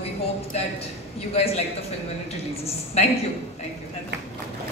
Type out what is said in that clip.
We hope that you guys like the film when it releases. Thank you. Thank you. நன்றி.